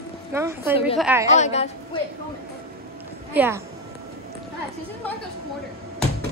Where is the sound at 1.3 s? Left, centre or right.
Left.